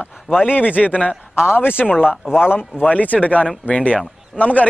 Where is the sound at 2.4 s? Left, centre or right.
Left.